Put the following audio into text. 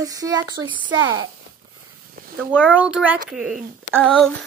She actually set the world record of